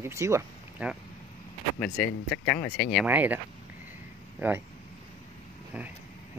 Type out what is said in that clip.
Chút xíu à. Đó. Mình sẽ chắc chắn là sẽ nhẹ máy rồi đó. Rồi.